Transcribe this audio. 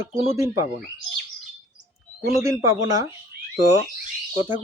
কোনোদিন পাবো না, কোনোদিন পাবো না। তো কথা।